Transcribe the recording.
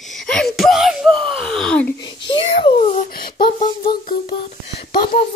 And Bon Bon! Yeah! Bon Bon Funko Pop! Bon Bon.